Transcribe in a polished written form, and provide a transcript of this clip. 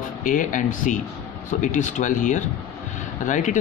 A and C. So it is 12 here. Write it.